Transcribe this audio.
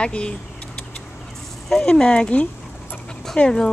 Maggie. Hey, Maggie. Hello.